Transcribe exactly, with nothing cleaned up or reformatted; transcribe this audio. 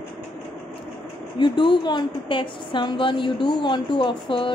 You do want to text someone, you do want to offer.